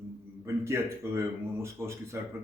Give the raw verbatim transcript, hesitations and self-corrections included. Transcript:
Бенкет, коли московський цар.